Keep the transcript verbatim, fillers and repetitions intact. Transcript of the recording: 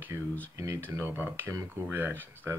You need to know about chemical reactions. That